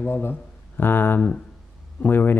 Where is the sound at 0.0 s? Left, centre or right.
Left.